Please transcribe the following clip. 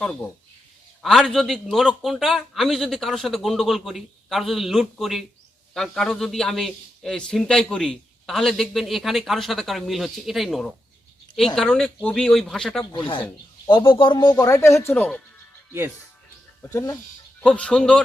স্বর্গ। আর যদি নরক কোনটা? আমি যদি কারোর সাথে গন্ডগোল করি, কারো যদি লুট করি, কারো যদি আমি ছিনতাই করি, তাহলে দেখবেন এখানে কারোর সাথে কারো মিল হচ্ছে, এটাই নরক। এই কারণে কবি ওই ভাষাটা বলেছেন। অপকর্ম করাইটাই হচ্ছে নরক। ইয়েস, বুঝছেন না? খুব সুন্দর।